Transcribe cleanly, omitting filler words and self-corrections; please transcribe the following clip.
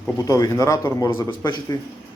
Побутовий генератор може забезпечити.